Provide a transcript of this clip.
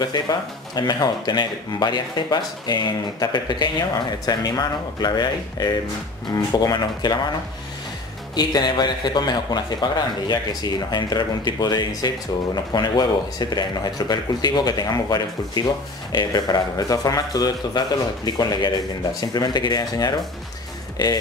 De cepa, es mejor tener varias cepas en tapes pequeños. Esta es mi mano, que la veáis, un poco menos que la mano, y tener varias cepas mejor que una cepa grande, ya que si nos entra algún tipo de insecto, nos pone huevos, etcétera, y nos estropea el cultivo, que tengamos varios cultivos preparados. De todas formas, todos estos datos los explico en la guía del Grindal. Simplemente quería enseñaros